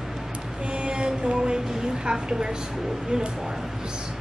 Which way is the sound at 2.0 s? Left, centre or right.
Right.